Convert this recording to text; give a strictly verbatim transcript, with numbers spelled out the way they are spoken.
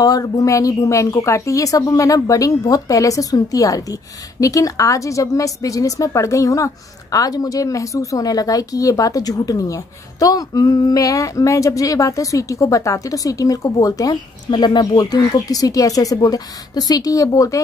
और वुमेन ही वुमेन को काटती, ये सब मैंने बडिंग बहुत पहले से सुनती आ रही थी। लेकिन आज जब मैं इस बिजनेस में पड़ गई हूँ ना, आज मुझे महसूस होने लगा है कि ये बात झूठ नहीं है। तो मैं मैं जब ये बातें स्वीटी को बताती हूँ तो स्वीटी मेरे को बोलते हैं, मतलब मैं बोलती हूँ उनको कि स्वीटी ऐसे ऐसे बोलते हैं, तो स्वीटी ये बोलते हैं।